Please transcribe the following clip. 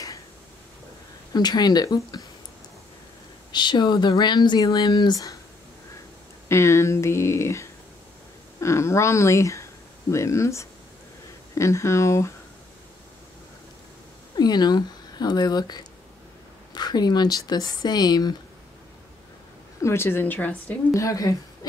I'm trying to show the Ramsey limbs and the Romley limbs and how, you know, how they look pretty much the same, which is interesting. Okay.